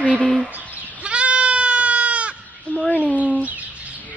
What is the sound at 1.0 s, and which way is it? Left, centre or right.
Sheep, right.